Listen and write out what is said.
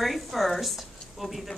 First will be the